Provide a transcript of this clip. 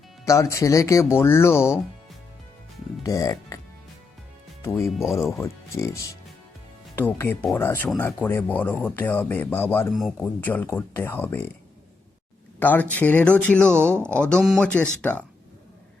তার ছেলেকে বলল, দেখ, তুই বড় হচ্ছিস, তোকে পড়াশোনা করে বড় হতে হবে, বাবার মুখ উজ্জ্বল করতে হবে। তার ছেলেরও ছিল অদম্য চেষ্টা।